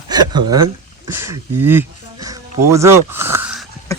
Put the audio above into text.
E Pozzo.